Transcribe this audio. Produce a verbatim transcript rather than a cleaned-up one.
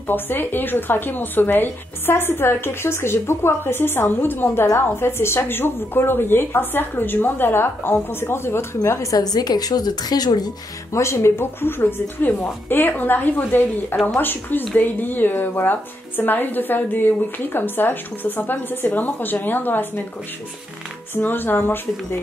Pensée et je traquais mon sommeil. Ça, c'est euh, quelque chose que j'ai beaucoup apprécié, c'est un mood mandala. En fait, c'est chaque jour vous coloriez un cercle du mandala en conséquence de votre humeur et ça faisait quelque chose de très joli. Moi, j'aimais beaucoup, je le faisais tous les mois. Et on arrive au daily. Alors moi, je suis plus daily, euh, voilà. Ça m'arrive de faire des weekly comme ça, je trouve ça sympa, mais ça, c'est vraiment quand j'ai rien dans la semaine quand je fais ça. Sinon, généralement, je fais des daily.